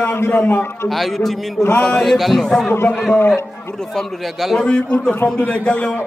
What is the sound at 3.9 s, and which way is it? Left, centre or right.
Speech, centre.